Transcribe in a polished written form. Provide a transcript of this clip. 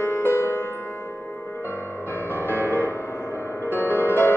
(no speech)